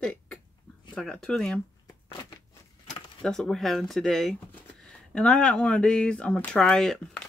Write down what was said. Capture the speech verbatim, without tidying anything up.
Thick. So I got two of them. That's what we're having today. And I got one of these. I'm gonna try it.